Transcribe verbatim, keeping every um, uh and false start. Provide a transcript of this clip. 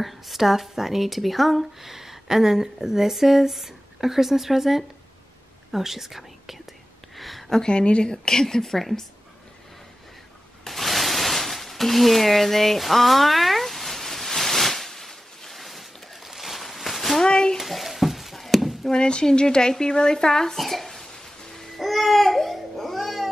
Stuff that need to be hung. And then this is a Christmas present. Oh, she's coming. Can't see it. Okay, I need to get the frames. Here they are. Hi. You wanna change your diaper really fast?